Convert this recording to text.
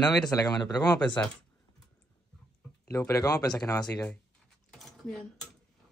No mires a la cámara, pero ¿cómo pensás? Lu, pero ¿cómo pensás que no vas a ir hoy? Bien.